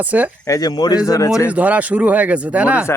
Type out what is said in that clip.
আছে। এই যে মরিচ ধরেছে। মরিচ ধরা শুরু হয়ে গেছে, তাই না?